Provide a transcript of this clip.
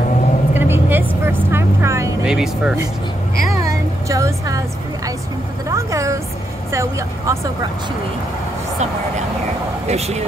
It's gonna be his first time trying it. Baby's first. And Joe's has free ice cream for the doggos. So we also brought Chewy somewhere down here. There she